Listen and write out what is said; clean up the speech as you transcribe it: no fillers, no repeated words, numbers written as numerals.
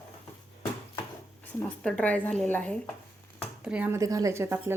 असं मस्त ड्राय झालेलं आहे. तर यामध्ये घालायचे आहेत आपल्याला.